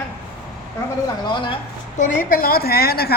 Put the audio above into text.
เรามาดูหลังล้อนะ ตัวนี้เป็นล้อแท้นะครับ